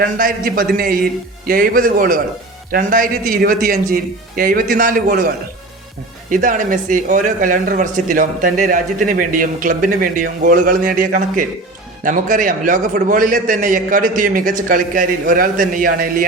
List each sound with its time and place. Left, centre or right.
0.0 s speech: right
6.3 s speech: right